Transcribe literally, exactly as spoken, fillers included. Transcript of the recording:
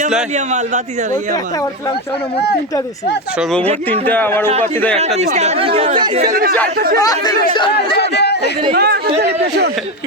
Yamal বাতি। সর্বমোট তিনটা, আমার ও বাতিটা একটা দিছিল।